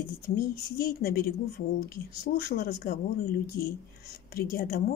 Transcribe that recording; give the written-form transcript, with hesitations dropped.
Детьми, сидеть на берегу Волги, слушала разговоры людей. Придя домой,